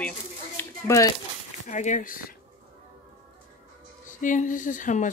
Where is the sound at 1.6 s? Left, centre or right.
Left.